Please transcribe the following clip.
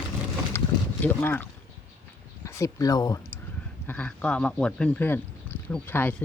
เยอะมาก 10 โล นะคะ ก็มาอวดเพื่อนๆ ลูกชายซื้อ